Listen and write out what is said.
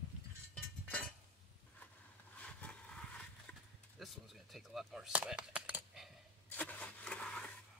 This one's going to take a lot more cement, I think.